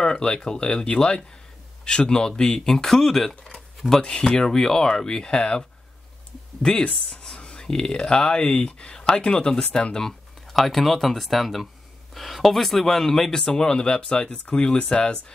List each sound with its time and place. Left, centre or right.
0.0 s speech: centre
3.5 s a sound: centre
4.0 s speech: left
6.9 s speech: centre; by 9.9 s left
10.5 s speech: centre; by 15.3 s left